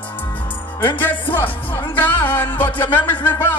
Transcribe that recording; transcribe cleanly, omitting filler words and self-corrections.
And guess what? I'm gone, but your memories live on.